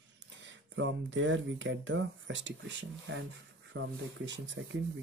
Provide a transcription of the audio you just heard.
From there we get the first equation, and from the equation second we